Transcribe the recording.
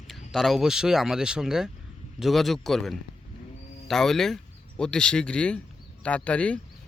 তারা অবশ্যই আমাদের সঙ্গে যোগাযোগ করবেন। তাহলে অতি শীঘ্রই তাড়াতাড়ি।